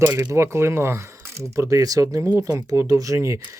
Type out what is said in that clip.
Далі два клина продається одним лотом по довжині.